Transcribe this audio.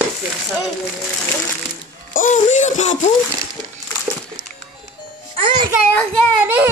Oh, mira, papu.